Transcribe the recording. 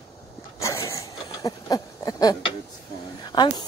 It's fine. I'm